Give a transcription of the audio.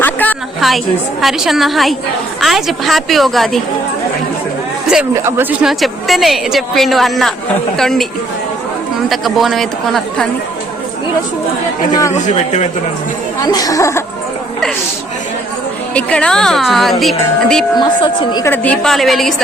అక్క హాయ్, హరీష్ అన్న hi. Hi చెప్పు, హ్యాపీ ఉగాది. అబ్బా కృష్ణ చెప్తేనే చెప్పిండు అన్న. తొండి మమతక్క బోనం ఎత్తుకొని వస్తాను. ఈడ షూట్ చేస్తున్నారు. అన్న. ఇక్కడ దీప్ మస్తు వచ్చింది. ఇక్కడ దీపాలు వెలిగిస్తారు.